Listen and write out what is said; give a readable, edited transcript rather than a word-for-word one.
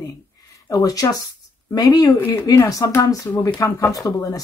It was just, maybe you know, sometimes we become comfortable in a